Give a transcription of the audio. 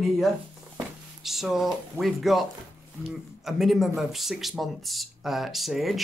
Here, so we've got a minimum of 6 months sage.